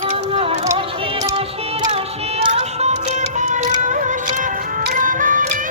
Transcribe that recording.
রাশি রাশি রাশি।